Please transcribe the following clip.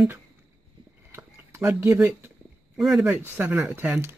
I'd give it around about 7 out of 10.